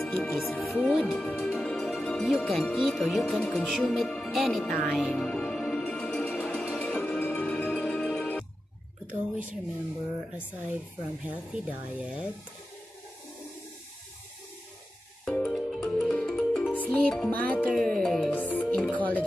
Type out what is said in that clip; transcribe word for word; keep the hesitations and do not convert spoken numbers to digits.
It is food. You can eat or you can consume it anytime. But always remember, aside from healthy diet, sleep matters in collagen.